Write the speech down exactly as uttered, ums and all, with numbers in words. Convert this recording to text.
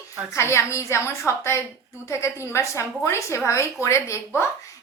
আচ্ছা। খালি আমি যেমন সপ্তাহে দু থেকে তিনবার শ্যাম্পু করি সেভাবেই করে দেখবো।